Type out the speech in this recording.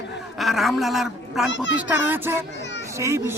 রামলালার প্রাণ প্রতিষ্ঠা রয়েছে, সেই।